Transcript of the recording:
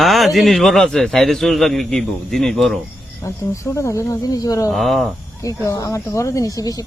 হ্যাঁ, জিনিস বড় আছে, সাইডে চোর রাখলে কি বউ, জিনিস বড়। আর তুমি ছোট থাকলে তোমার জিনিস বড়। হ্যাঁ। কি কও, আমার তো বড় জিনিসই বেশি।